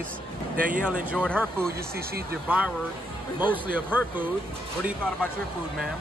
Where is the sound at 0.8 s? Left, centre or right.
Centre.